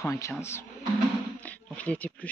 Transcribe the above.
Donc il était plus